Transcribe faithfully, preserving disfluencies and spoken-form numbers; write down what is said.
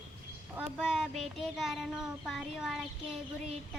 ಒಬ್ಬ ಬೇಟೆಗಾರನು ಪಾರಿವಾಳಕ್ಕೆ ಗುರಿ ಇಟ್ಟನು.